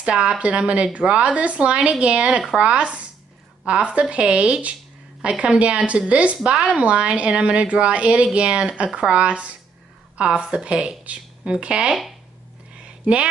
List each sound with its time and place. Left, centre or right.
0.0 s speech: right
0.4 s speech: right
6.4 s speech: right
12.7 s a sound: right